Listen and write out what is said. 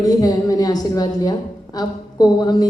है, मैंने आशीर्वाद लिया आपको हमने।